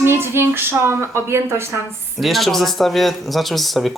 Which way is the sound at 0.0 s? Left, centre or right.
Right.